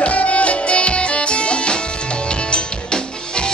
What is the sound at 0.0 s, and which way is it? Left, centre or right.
Music, left.